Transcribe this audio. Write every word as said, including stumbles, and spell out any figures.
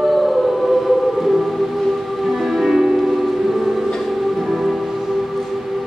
(no speech)